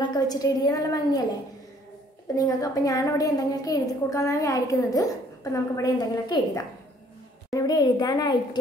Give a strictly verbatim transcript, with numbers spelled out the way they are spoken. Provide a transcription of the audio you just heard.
ഒക്കെ വെച്ചിട്ട് എഴുതിയാൽ നല്ല ഭംഗിയല്ലേ? അപ്പം നിങ്ങൾക്ക് അപ്പം ഞാനവിടെ എന്തെങ്കിലുമൊക്കെ എഴുതി കൊടുക്കാമെന്നാണ് വിചാരിക്കുന്നത്. അപ്പം നമുക്കിവിടെ എന്തെങ്കിലുമൊക്കെ എഴുതാം. ഞാനിവിടെ എഴുതാനായിട്ട്.